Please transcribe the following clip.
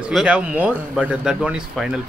We have more, but that one is final.